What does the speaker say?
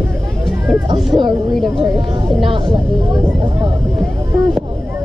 But it's also rude of her to not let me use a phone. Her phone.